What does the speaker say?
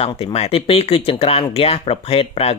ង់ទីម៉ែត្រ។ ទី2គឺចង្ក្រានហ្គាសប្រភេទប្រើ